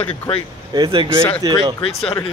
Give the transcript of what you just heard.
Like a great, It's a great deal. Great Saturday.